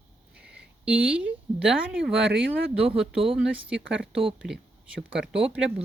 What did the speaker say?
І далі варила до готовності картоплі, щоб картопля була.